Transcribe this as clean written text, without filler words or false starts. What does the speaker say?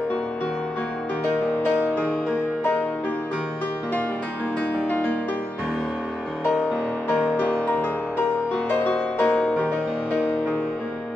(no speech)